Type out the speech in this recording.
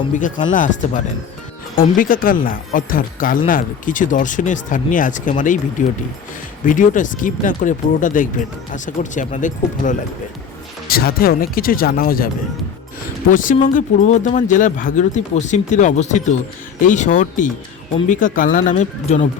অম্বিকা কালনা আসতে পারেন। অম্বিকা কালনা অর্থাৎ কালনার কিছু দর্শনীয় স্থান নিয়ে আজকে আমার এই ভিডিওটা স্কিপ না করে পুরোটা দেখবেন, আশা করছি আপনাদের খুব ভালো লাগবে, সাথে অনেক কিছু জানাও যাবে। পশ্চিমবঙ্গের পূর্ব বর্ধমান জেলার ভাগীরথী পশ্চিম তীরে অবস্থিত এই শহরটি অম্বিকা কালনা নামে জনপ্রিয়।